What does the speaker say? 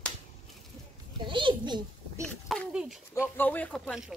Leave me be. Go wake up and.